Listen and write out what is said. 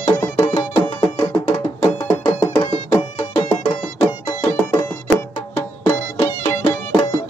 (no speech)